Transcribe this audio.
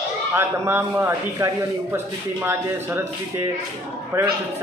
આ તમામ અધિકારીઓની ઉપસ્થિતિમાં આજે સરસ રીતે પ્રવેશ.